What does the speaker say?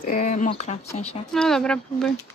Mokra w sensie. No dobra, próbuj.